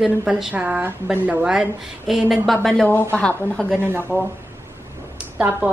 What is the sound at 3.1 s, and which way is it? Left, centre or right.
Speech, centre.